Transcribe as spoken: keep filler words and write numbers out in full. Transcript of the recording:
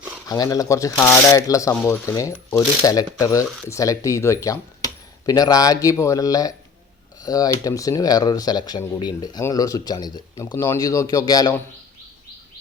അങ്ങനെയുള്ള കുറച്ച് ഹാർഡായിട്ടുള്ള സംഭവത്തിന് ഒരു സെലക്ടർ സെലക്ട് ചെയ്ത് വയ്ക്കാം. പിന്നെ റാഗി പോലുള്ള ഐറ്റംസിന് വേറൊരു സെലക്ഷൻ കൂടിയുണ്ട്. അങ്ങനെയുള്ളൊരു സ്വിച്ചാണിത്. നമുക്കൊന്ന് ഓൺ ചെയ്ത് നോക്കി നോക്കിയാലോ.